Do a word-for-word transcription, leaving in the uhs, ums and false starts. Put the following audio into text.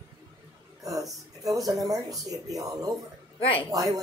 Because if it was an emergency, it'd be all over. Right. Why was